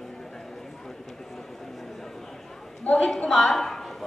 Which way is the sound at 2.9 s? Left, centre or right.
Left.